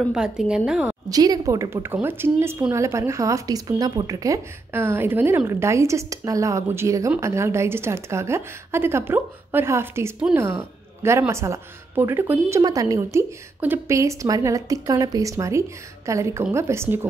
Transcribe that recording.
பார்த்தீங்கன்னா ஜீரக பவுடர் போட்டுக்கோங்க. சின்ன ஸ்பூனால் பாருங்கள், ஹாஃப் டீஸ்பூன் தான் போட்டிருக்கேன். இது வந்து நம்மளுக்கு டைஜஸ்ட் நல்லா ஆகும் ஜீரகம், அதனால் டைஜஸ்ட் ஆகிறதுக்காக. அதுக்கப்புறம் ஒரு ஹாஃப் டீஸ்பூன் கரம் மசாலா போட்டுட்டு கொஞ்சமாக தண்ணி ஊற்றி கொஞ்சம் பேஸ்ட் மாதிரி, நல்லா திக்கான பேஸ்ட் மாதிரி கலரிக்கோங்க, பிசைஞ்சுக்கோங்க.